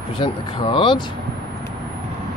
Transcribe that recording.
Present the card.